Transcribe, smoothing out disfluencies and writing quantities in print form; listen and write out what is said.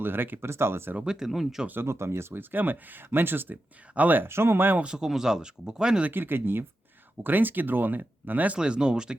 Греки перестали це робити. Ну нічого, все одно там є свої схеми, менше з тим. Але що ми маємо в сухому залишку? Буквально за кілька днів українські дрони нанесли знову ж таки.